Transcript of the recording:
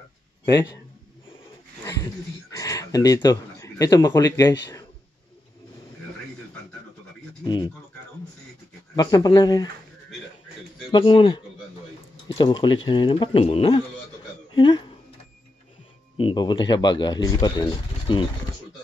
Guys. Andito. Ito makulit, guys. Back na, back na rin. Back muna. Ito makulit siya rin. Back na muna. Ayan na. Papunta siya baga. Lilipat yan.